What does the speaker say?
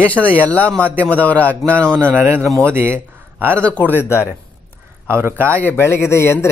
ದೇಶದ ಎಲ್ಲ ಮಾಧ್ಯಮದವರ ಅಜ್ಞಾನವನ್ನು ನರೇಂದ್ರ ಮೋದಿ ಅರೆದು ಕುಡಿದಿದ್ದಾರೆ. ಅವರು ಕಾಗೆ ಬೆಳಗಿದೆ ಎಂದರೆ.